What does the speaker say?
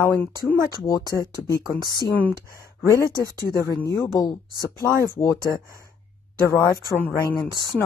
Allowing too much water to be consumed relative to the renewable supply of water derived from rain and snow.